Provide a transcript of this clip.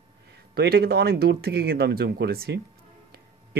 তো এটা কিন্তু অনেক দূর থেকে কিন্তু আমি জুম করেছি।